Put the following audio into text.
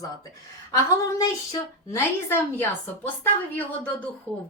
А головне, що нарізав м'ясо, поставив його до духовки.